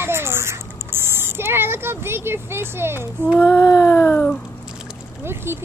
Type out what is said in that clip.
Sarah, look how big your fish is. Whoa. We're keeping.